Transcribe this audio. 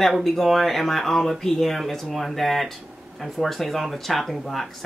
That would be going, and my Alma PM is one that unfortunately is on the chopping block.